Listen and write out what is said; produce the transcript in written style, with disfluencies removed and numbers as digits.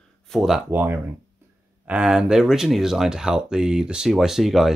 for that wiring. And they were originally designed to help the CYC guys.